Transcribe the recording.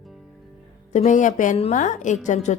તો મેં અહીંયા પેનમાં 1 ચમચો